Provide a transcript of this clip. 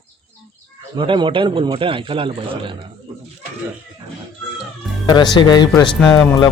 मोठ्या मोठ्यानं बोल, मोठ्यानं ऐकायला आलं पाहिजे सगळ्यांना. तर असे काही प्रश्न मला.